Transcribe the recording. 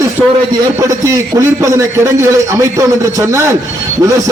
Storage ஏற்படுத்தி குளிர்பதன கிடங்குகளை அமைத்தோம் என்று சொன்னால் விவசாய.